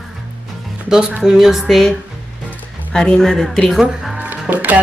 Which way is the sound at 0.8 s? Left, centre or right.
Centre.